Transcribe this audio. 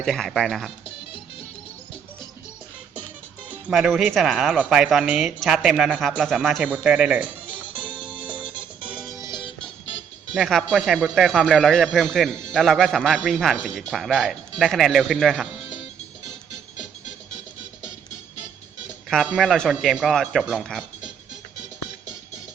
จะหายไปนะครับ มาดูที่สถานะหลอดไฟตอนนี้ชาร์จเต็มแล้วนะครับ เราสามารถใช้ booster ได้เลย นะครับก็ใช้ booster ความเร็วเราก็จะเพิ่มขึ้น แล้วเราก็สามารถวิ่งผ่านสิ่งกีดขวางได้ ได้คะแนนเร็วขึ้นด้วยครับ ครับ เมื่อเราชนเกมก็จบลงครับ